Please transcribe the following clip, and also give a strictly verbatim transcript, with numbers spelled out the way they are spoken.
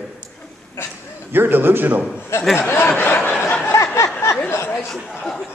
You're delusional. You're not Russian.